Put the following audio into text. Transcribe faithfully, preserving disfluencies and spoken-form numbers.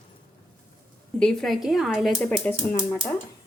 Deep ఫ్రైకి oil అయితే పెట్టేసుకుందాం అనమాట.